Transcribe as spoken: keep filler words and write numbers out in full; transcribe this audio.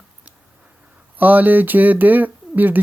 A L C D bir